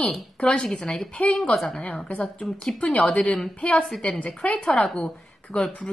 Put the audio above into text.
그런 식이잖아요. 이게 패인 거잖아요. 그래서 좀 깊은 여드름 패였을 때는 이제 크레이터라고 그걸.